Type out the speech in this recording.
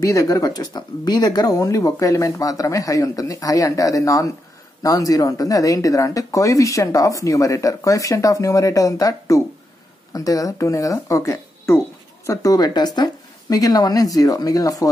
B దగ్గరకు వచ్చేస్తాం. B దగ్గర ఓన్లీ ఒక్క ఎలిమెంట్ మాత్రమే హై ఉంటుంది. హై అంటే అది నాన్ జీరో ఉంటుంది. అదేంటిదిరా అంటే coefficient of numerator. Coefficient of numerator అంతా 2 అంతే కదా, 2నే కదా. ఓకే 2. సో 2 పెట్టేస్తే మిగిలినవన్నీ 0, మిగిలిన 4.